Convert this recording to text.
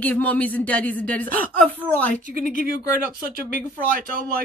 Give mommies and daddies and daddies a fright. You're going to give your grown-up such a big fright. Oh my